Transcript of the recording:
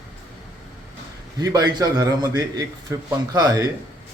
ही बाईच्या घरामध्ये एक पंखा आहे.